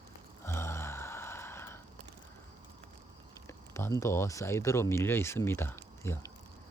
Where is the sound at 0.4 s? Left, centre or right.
Centre.